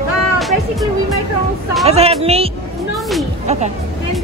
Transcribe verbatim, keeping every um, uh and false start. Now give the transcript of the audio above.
Uh, basically, we make our own sauce. Does it have meat? No meat. Okay. And